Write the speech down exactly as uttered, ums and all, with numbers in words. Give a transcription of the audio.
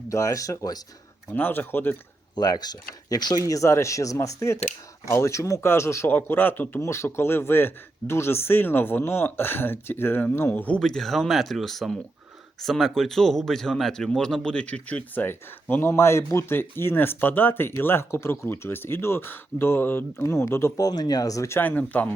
Далі, ось, вона вже ходить легше. Якщо її зараз ще змастити, але чому кажу, що акуратно, тому що коли ви дуже сильно, воно е, ну, губить геометрію саму. Саме кольцо губить геометрію, можна буде чуть-чуть цей. Воно має бути і не спадати, і легко прокручуватися. І до, до, ну, до доповнення звичайним там.